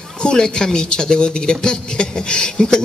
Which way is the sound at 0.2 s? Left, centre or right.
Centre.